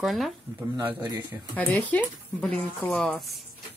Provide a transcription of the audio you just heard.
Прикольно? Напоминает орехи. Орехи? Блин, класс.